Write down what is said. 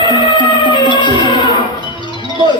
เมื่อ